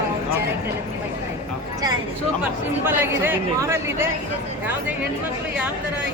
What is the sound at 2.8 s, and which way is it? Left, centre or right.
Speech, centre.